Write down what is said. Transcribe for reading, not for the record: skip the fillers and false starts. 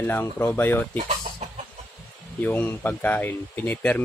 Ng probiotics yung pagkain. Piniperment.